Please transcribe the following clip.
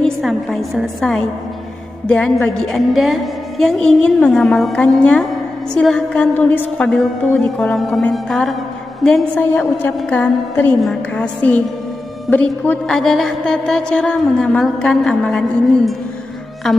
Sampai selesai. Dan bagi Anda yang ingin mengamalkannya, silahkan tulis qabiltu di kolom komentar dan saya ucapkan terima kasih. Berikut adalah tata cara mengamalkan amalan ini.